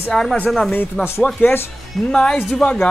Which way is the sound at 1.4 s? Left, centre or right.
Left.